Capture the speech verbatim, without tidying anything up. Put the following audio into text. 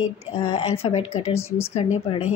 Alphabet cutters use करने पड़ रहे हैं।